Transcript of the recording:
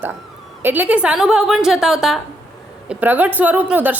એટલે કે સાનુભાવ પણ જતાવતા. એ પ્રગટ સ્વરૂપનું દર્શન.